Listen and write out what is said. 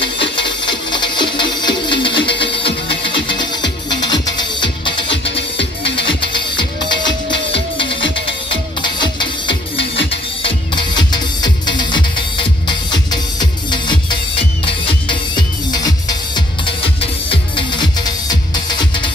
(no speech)